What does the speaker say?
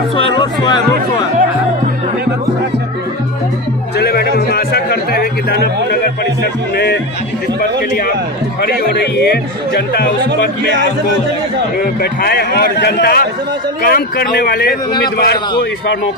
चले मैडम, हम आशा करते हैं कि दानापुर नगर परिषद में जिस पद के लिए आप खड़ी हो रही है, जनता उस पद में आपको बैठाए और जनता काम करने वाले उम्मीदवार को इस बार मौका।